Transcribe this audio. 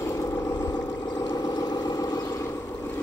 (no speech)